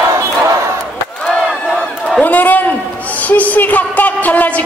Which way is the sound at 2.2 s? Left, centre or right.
Left.